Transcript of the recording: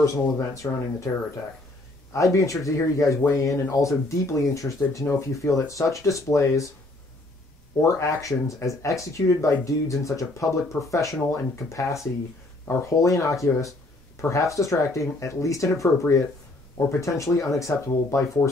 Personal event surrounding the terror attack. I'd be interested to hear you guys weigh in, and also deeply interested to know if you feel that such displays or actions as executed by dudes in such a public, professional, and capacity are wholly innocuous, perhaps distracting, at least inappropriate, or potentially unacceptable by